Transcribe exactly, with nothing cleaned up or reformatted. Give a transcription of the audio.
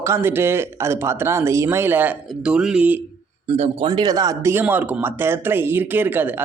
உட்காந்துட்டு அது பார்த்தோன்னா அந்த இமையில் துள்ளி இந்த கொண்டையில் தான் அதிகமாக இருக்கும், மற்ற இடத்துல இருக்கவே இருக்காது.